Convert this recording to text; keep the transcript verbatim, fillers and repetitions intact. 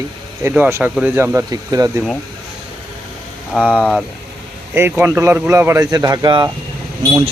এটাও আশা করি যে আমরা ঠিক করে দিব। আর এই কন্ট্রোলারগুলো বাড়াইছে ঢাকা মুন্সি।